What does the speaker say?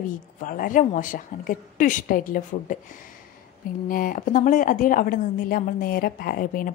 വളരെ മോശമാണ്. എനിക്ക് ഒട്ടും ഇഷ്ടമായിട്ടില്ല ഫുഡ്. പിന്നെ അപ്പം നമ്മൾ അധികം അവിടെ നിന്നില്ല. നമ്മൾ നേരെ പിന്നെ.